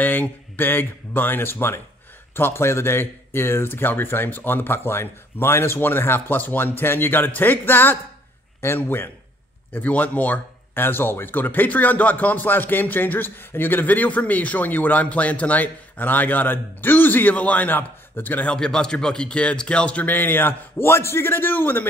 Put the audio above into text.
Laying big minus money. Top play of the day is the Calgary Flames on the puck line. -1.5, plus 110. You got to take that and win. If you want more, as always, go to patreon.com/gamechangers and you'll get a video from me showing you what I'm playing tonight. And I got a doozy of a lineup that's going to help you bust your bookie, kids. Kelstermania. What's you going to do when the